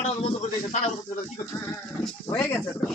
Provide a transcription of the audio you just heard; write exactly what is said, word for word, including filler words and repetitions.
বন্ধ করে দিয়েছে, সারা বছর ধরে কি করছিস? হয়ে গেছে তো।